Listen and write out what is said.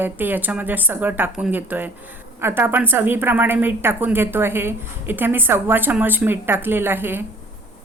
ते याच्यामध्ये सगळं टाकून घेतो आहे. आता आपण चवीप्रमाणे मीठ टाकून घेतो आहे. इथे मी 1.25 चमच मीठ टाकलेलं आहे.